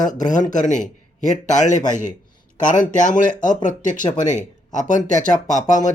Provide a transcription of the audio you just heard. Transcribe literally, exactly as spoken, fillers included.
ग्रहण करणे हे टाळले पाहिजे, कारण त्यामुळे अप्रत्यक्षपणे आपण त्याच्या पापामध्ये.